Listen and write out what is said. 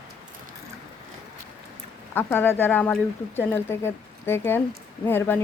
আপনারা যারা আমার ইউটিউব চ্যানেল থেকে দেখেন, মেহরবানি।